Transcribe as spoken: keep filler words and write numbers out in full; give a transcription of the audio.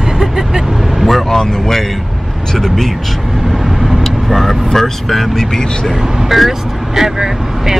We're on the way to the beach for our first family beach day. First ever family.